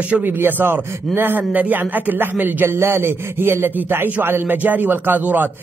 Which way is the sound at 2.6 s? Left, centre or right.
Right.